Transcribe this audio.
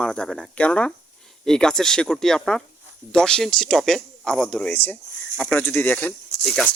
মারা যাবে না, কেননা এই গাছের শেকড়টি আপনার 10 ইঞ্চি টপে আবদ্ধ রয়েছে। আপনারা যদি দেখেন এই গাছ।